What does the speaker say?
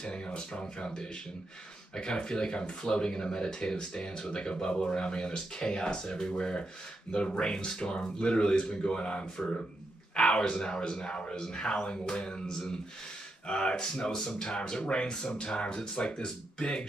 Standing on a strong foundation. I kind of feel like I'm floating in a meditative stance with like a bubble around me, and there's chaos everywhere. And the rainstorm literally has been going on for hours and hours and hours, and howling winds, and it snows sometimes, it rains sometimes. It's like this big